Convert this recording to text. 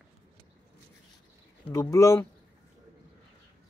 Dublăm.